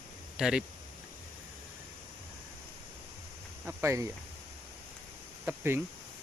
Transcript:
Dari apa ini ya? Tebing.